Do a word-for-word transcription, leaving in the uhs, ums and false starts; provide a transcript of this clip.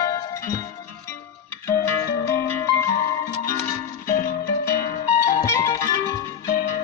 (no speech)